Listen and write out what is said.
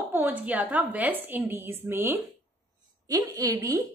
पहुंच गया था वेस्ट इंडीज में इन AD।